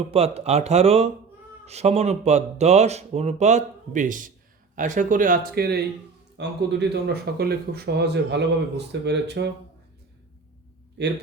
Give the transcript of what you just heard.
18 সমানুপাত 10 অনুপাত 20। আশা করি আজকের এই অঙ্ক দুটি তোমরা সকলে খুব সহজে ভালোভাবে বুঝতে পেরেছ। এরপর।